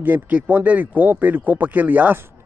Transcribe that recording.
Porque quando ele compra aquele aço.